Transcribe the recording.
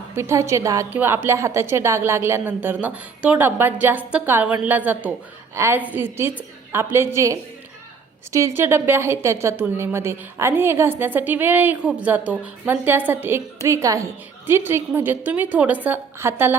पिठाचे डाग किंवा आपल्या हाताचे डाग लागल्यानंतरनं तो डब्बा जास्त काळवंडला जातो as it is आपले जे स्टीलचे डबे आहेत त्याच्या तुलनेमध्ये, आणि हे घासण्यासाठी वेळही खूप जातो. मग त्यासाठी एक ट्रिक आहे. ती ट्रिक म्हणजे तुम्ही थोडंसं हाताला.